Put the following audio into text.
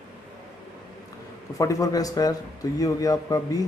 तो 44 का स्क्वायर, तो ये हो गया आपका बी।